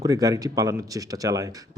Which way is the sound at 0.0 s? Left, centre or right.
Centre.